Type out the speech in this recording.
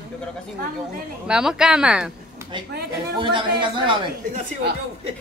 Yo creo que así voy yo uno por uno. Vamos, cama. Voy a tener un golpe de suerte. Así voy yo, güey.